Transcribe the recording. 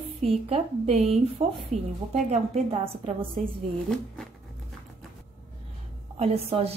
Fica bem fofinho. Vou pegar um pedaço pra vocês verem. Olha só,